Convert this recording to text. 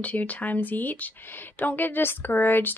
2 times each. Don't get discouraged.